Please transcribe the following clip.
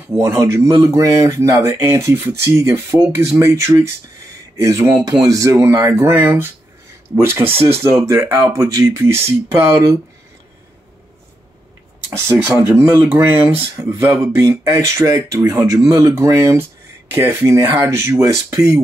100 milligrams. Now the anti-fatigue and focus matrix is 1.09 grams, which consists of their Alpha GPC powder, 600 milligrams, Velvet Bean extract, 300 milligrams, caffeine anhydrous USP,